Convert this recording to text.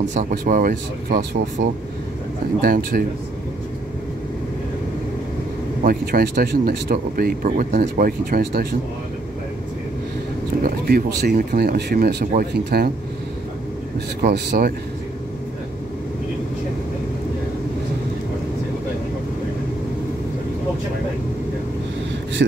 South West Railways, Class 44, heading down to Woking train station. Next stop will be Brookwood, then it's Woking train station. So we've got this beautiful scenery coming up in a few minutes of Woking town. This is quite a sight. You see